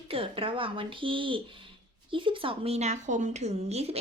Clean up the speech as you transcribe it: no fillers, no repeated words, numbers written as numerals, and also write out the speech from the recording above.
เกิดระหว่างวันที่ 22 มีนาคมถึง